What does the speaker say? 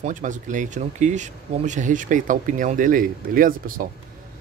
Fonte, mas o cliente não quis. Vamos respeitar a opinião dele aí, beleza, pessoal?